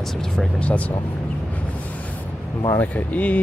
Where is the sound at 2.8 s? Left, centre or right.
Left.